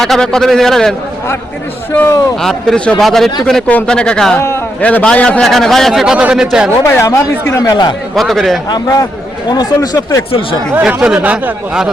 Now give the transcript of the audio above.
কাকা কত বেশি গেলেন? 3800। 3800। বাজার একটুখানি কম তাই না কাকা? এই যে ভাই আছে এখানে, ভাই আছে, কত করে নিচ্ছেন? ও ভাই, আমার পিস কিনা মেলা। কত করে? আমরা 3900 তো 4100। 41 না? আচ্ছা।